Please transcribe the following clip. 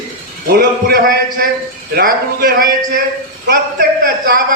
গোলকপুরে হয়েছে, রাংরুকে হয়েছে, প্রত্যেকটা চা।